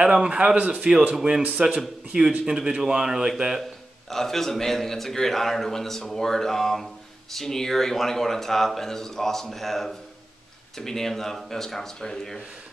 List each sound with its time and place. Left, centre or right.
0.0 s speech: centre
4.1 s a man's voice: centre